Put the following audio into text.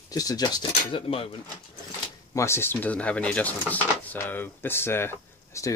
Just adjust it, because at the moment my system doesn't have any adjustments. So let's do